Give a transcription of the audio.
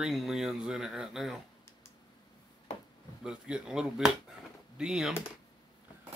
Green lens in it right now, but it's getting a little bit dim.